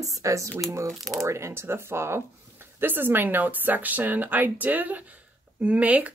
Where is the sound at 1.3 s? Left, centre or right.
Right.